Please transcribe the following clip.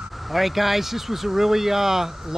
All right, guys, this was a really